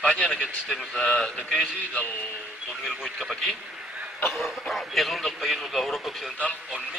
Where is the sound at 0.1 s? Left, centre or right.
Centre.